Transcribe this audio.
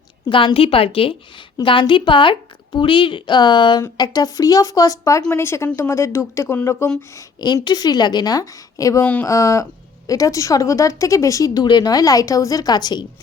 গান্ধী পার্কে। গান্ধী পার্ক পুরীর একটা free of cost park, মানে সেখানে তোমাদের ঢুকতে কোনো রকম এন্ট্রি ফি লাগে না এবং এটা হচ্ছে স্বর্গদ্বার থেকে বেশি দূরে নয়, লাইট হাউসের কাছেই।